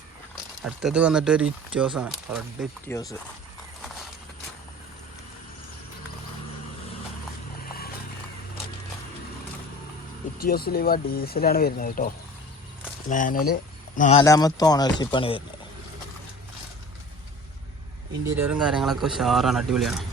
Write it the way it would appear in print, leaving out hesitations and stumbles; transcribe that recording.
അടുത്തത് വന്നിട്ട് ഒരു ഇറ്റിയോസാണ്, റെഡ് എറ്റിയോസ്. എറ്റിയോസ് ലിവ ഡീസലാണ് വരുന്നത് കേട്ടോ. മാനുവൽ, നാലാമത്തെ ഓണർഷിപ്പാണ് വരുന്നത്. ഇൻറ്റീരിയറും കാര്യങ്ങളൊക്കെ ഉഷാറാണ്, അടിപൊളിയാണ്.